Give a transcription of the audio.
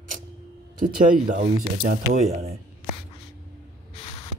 这车伊老油是诚讨厌呢。